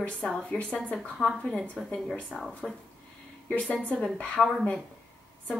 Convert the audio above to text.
Yourself, your sense of confidence within yourself, with your sense of empowerment. Some